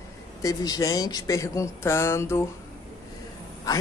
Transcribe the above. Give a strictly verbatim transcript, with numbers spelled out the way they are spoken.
Teve gente perguntando a